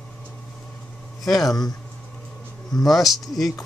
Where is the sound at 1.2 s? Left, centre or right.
Centre.